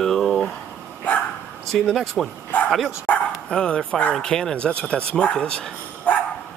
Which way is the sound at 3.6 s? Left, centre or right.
Centre.